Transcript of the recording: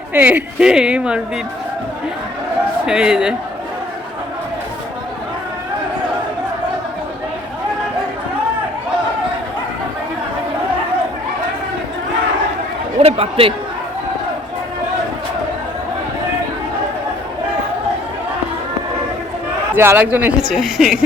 এই মারপিট, এই যে। ওরে বাপরে, যে আর একজন এসেছে।